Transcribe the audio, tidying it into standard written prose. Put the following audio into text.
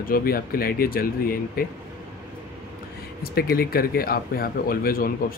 जो भी आपकी लाइट ये जल रही है इन पे, इस पर क्लिक करके आपको यहाँ पे ऑलवेज ऑन का ऑप्शन।